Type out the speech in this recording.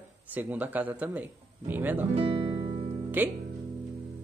Segunda casa também, Mi menor. Ok?